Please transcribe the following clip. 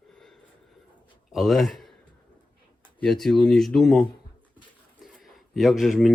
Але я цілу ніч думав, як же ж мені.